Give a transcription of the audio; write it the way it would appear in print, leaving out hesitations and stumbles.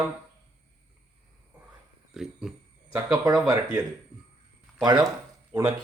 ചക്കപ്പഴം വരട്ടിയത്, പഴം ഉണക്കി.